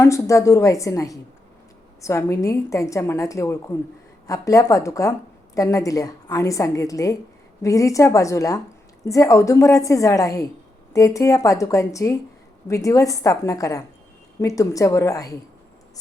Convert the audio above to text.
क्षणसुद्धा दूर व्हायचे नाही. स्वामींनी त्यांच्या मनातले ओळखून आपल्या पादुका त्यांना दिल्या आणि सांगितले, विहिरीच्या बाजूला जे औदुंबराचे झाड आहे तेथे या पादुकांची विधिवत स्थापना करा. मी तुमच्याबरोबर आहे.